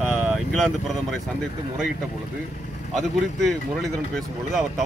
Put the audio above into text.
இங்கிலாந்து பிரதமரை சந்தித்து முறையிட்ட பொழுது அது குறித்து முரளிதரன் பேசும்பொழுது அவர்.